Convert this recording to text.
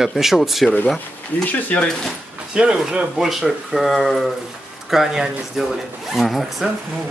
Еще вот серый, да? И еще серый. Серый уже больше к ткани они сделали акцент. Ну.